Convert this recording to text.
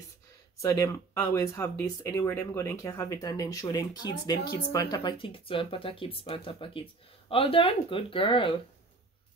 So them always have this anywhere them go, they can have it and then show them kids pan top of kids, pan top of kids, pan top of kids. All done? Good girl.